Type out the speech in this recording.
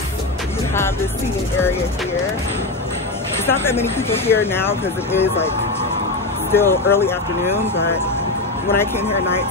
You have this seating area here. It's not that many people here now because it is like still early afternoon, but when I came here at night,